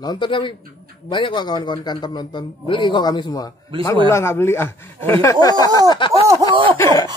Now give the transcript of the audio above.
Nonton kami banyak kok, kawan-kawan kantor nonton. Beli kok kami semua. Malu Beli semua lah nggak beli ah. Oh, iya. Oh.